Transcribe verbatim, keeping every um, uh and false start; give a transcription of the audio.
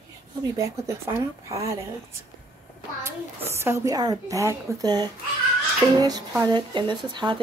We'll be back with the final product. So we are back with the finished product, and this is how they